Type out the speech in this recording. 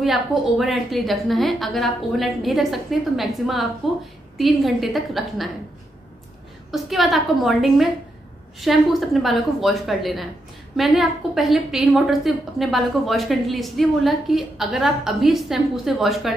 भी आपको ओवरनाइट के लिए रखना है। अगर आप ओवरनाइट नहीं रख सकते हैं तो मैक्सिमम आपको 3 घंटे तक रखना है। उसके बाद आपको मॉर्निंग में शैम्पू से अपने बालों को वॉश कर लेना है। मैंने आपको पहले प्लेन वाटर से अपने बालों को वॉश करने के लिए इसलिए बोला कि अगर आप अभी शैम्पू से वॉश कर